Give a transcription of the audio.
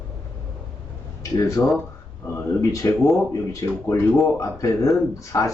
그래서 여기 제곱, 여기 제곱 걸리고 앞에는 40.